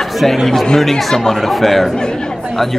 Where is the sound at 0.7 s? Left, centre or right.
Centre.